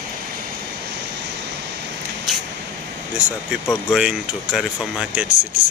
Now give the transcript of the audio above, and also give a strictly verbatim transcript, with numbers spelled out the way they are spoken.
These are people going to Carrefour Market City.